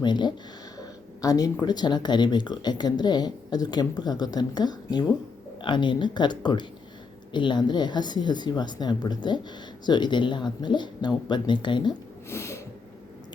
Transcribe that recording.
ಮೇಲೆ ಆನಿಯನ್ ಕೂಡ ಚೆನ್ನಾಗಿ ಕರಿಬೇಕು, ಯಾಕೆಂದರೆ ಅದು ಕೆಂಪಗಾಗೋ ತನಕ ನೀವು ಆನಿಯನ್ನ ಕರ್ಕೊಳ್ಳಿ, ಇಲ್ಲಾಂದರೆ ಹಸಿ ಹಸಿ ವಾಸನೆ ಆಗಿಬಿಡುತ್ತೆ. ಸೊ ಇದೆಲ್ಲ ಆದಮೇಲೆ ನಾವು ಬದನೆಕಾಯಿನ.